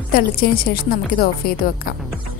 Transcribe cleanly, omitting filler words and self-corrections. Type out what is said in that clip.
തിളച്ചതിന് ശേഷം നമുക്കിത് ഓഫ് ചെയ്ത് വെക്കാം.